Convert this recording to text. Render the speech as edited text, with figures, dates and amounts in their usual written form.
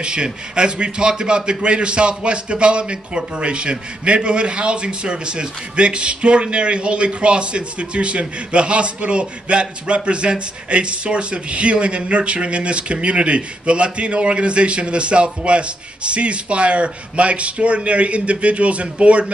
As we've talked about the Greater Southwest Development Corporation, Neighborhood Housing Services, the extraordinary Holy Cross Institution, the hospital that represents a source of healing and nurturing in this community, the Latino Organization of the Southwest, Ceasefire, my extraordinary individuals and board